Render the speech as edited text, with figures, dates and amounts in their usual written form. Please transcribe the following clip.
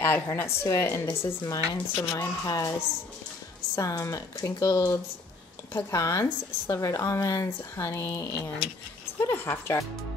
Add her nuts to it, and this is mine. So mine has some crinkled pecans, slivered almonds, honey, and it's about a half jar.